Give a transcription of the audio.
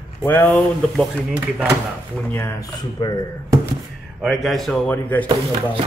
Well, untuk box ini kita nggak punya super. Alright guys, so what do you guys think about